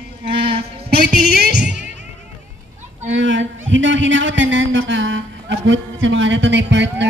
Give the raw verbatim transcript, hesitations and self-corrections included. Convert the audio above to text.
Uh, forty years. Uh, hino hinaot tanan makaabot sa mga natunay partner.